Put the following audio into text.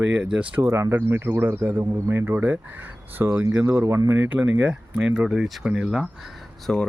Just ஒரு 100 metre கூட இருக்காது உங்களுக்கு main road. So இங்கேருந்து ஒரு 1 மினிட்ல நீங்கள் main road reach பண்ணிடலாம். ஸோ ஒரு